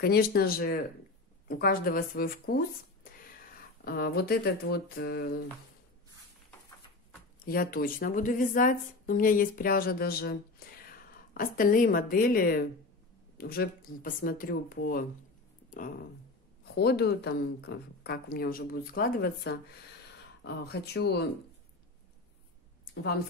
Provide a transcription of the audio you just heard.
Конечно же, у каждого свой вкус. Вот этот вот я точно буду вязать. У меня есть пряжа даже. Остальные модели уже посмотрю по ходу, там, как у меня уже будут складываться. Хочу вам